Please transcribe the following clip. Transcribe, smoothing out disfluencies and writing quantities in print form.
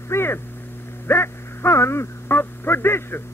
Sin. That son of perdition.